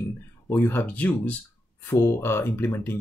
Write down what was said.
Or you have used for implementing.